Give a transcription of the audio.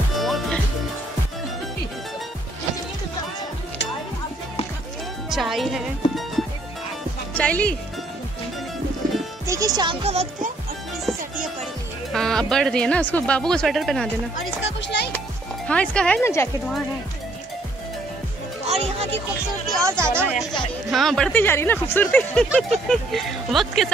चाय है, चाय ली। देखिए शाम का वक्त है और थोड़ी सी सर्दियाँ पड़ गई है। हाँ अब बढ़ रही है ना, उसको बाबू को स्वेटर पहना देना। और इसका कुछ लाई? हाँ इसका है ना जैकेट वहाँ है। और यहाँ की खूबसूरती और ज्यादा होती जा रही है। हाँ बढ़ती जा रही है ना खूबसूरती वक्त के साथ।